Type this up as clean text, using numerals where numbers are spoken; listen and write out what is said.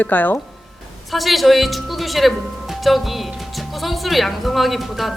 까요? 사실 저희 축구교실의 목적이 축구 선수를 양성하기보다는